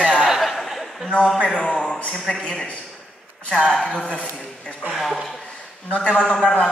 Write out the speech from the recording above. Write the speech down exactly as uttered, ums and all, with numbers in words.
Sea, no, pero siempre quieres. O sea, quiero decir, es como, no te va a tocar la